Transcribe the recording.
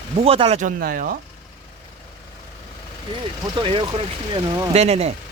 뭐가 달라졌나요? 이 보통 에어컨을 키면은 네네네.